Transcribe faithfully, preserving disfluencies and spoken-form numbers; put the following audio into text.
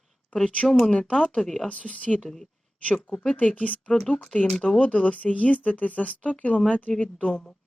Причому не татові, а сусідові. Щоб купити якісь продукти, їм доводилося їздити за сто кілометрів від дому.